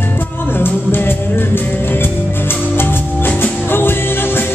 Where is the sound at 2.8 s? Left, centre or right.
Left.